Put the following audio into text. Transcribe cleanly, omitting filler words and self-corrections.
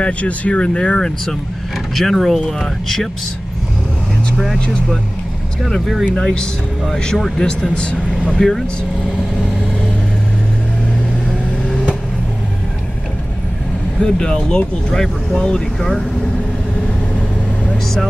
Scratches here and there and some general chips and scratches, but it's got a very nice short distance appearance. Good local driver quality car. Nice solid.